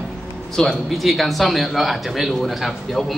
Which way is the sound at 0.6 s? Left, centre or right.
Centre.